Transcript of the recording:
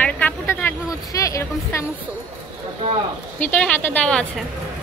আর কাপড়টা থাকবে হচ্ছে এরকম স্যামসুল, ভিতরে হাতা দেওয়া আছে।